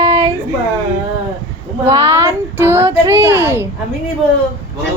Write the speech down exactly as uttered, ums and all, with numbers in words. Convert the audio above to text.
One, two, three. আমি নিব।